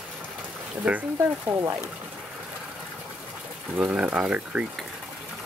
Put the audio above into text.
This is their whole life. Living at Otter Creek.